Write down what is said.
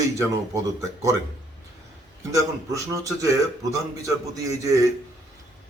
যেন পদত্যাগ করেন। কিন্তু এখন প্রশ্ন হচ্ছে যে প্রধান বিচারপতি এই যে